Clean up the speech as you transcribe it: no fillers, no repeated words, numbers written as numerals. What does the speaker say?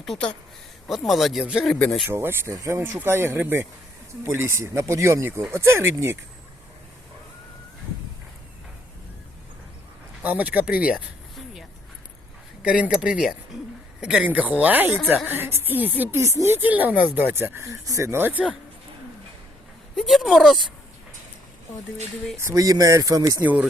Тут. От молодець, вже гриби знайшов, бачите? Вже він шукає гриби по лісі, на підйомнику. Оце грибник. Мамочка, привіт. Привіт. Карінка, привіт. Карінка ховається. Стісі піснительна у нас доця. Синочок. І Дід Мороз О, диви, диви. своїми ельфами снігурочками.